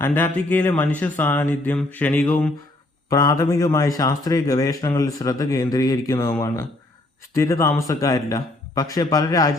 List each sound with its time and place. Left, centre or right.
0.0 s a man's voice: centre
7.3 s a man's voice: centre